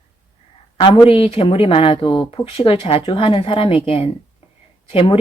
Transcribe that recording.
아무리 재물이 많아도 폭식을 자주 하는 사람에겐 재물이